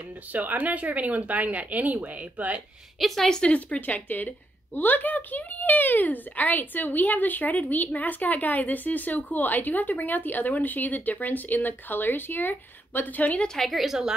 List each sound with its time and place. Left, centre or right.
0.3 s speech: right
3.0 s speech: centre
3.4 s a woman's voice: left
13.6 s a woman's voice: centre